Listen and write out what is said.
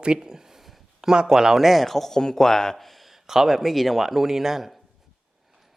ฟิต มากกว่าเราแน่เขาคมกว่า เขาแบบไม่กี่จังหวะนู่นนี่นั่น